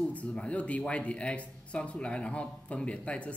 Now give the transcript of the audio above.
数值嘛，就 dy dx 算出来，然后分别带这。